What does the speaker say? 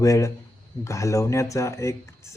वेळ घालवण्याचा एक.